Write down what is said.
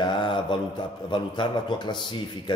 A valutare la tua classifica.